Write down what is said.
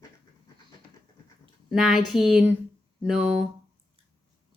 19 no.